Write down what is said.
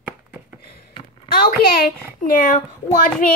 Okay, now watch me.